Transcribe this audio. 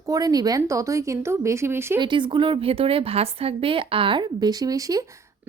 করে নেবেন ততই কিন্তু বেশি বেশি পেটিসগুলোর ভেতরে ভাঁজ থাকবে আর বেশি বেশি।